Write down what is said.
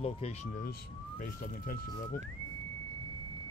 Location is based on the intensity level.